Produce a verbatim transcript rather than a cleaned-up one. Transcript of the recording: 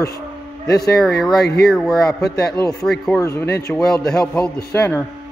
This area right here where I put that little three quarters of an inch of weld to help hold the center,